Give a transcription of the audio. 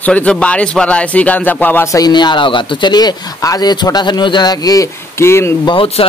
Sorry, तो बारिश पड़ रहा है, इसी कारण से आपको आवाज़ सही नहीं आ रहा होगा। तो चलिए आज ये छोटा सा न्यूज़ है कि बहुत सारा।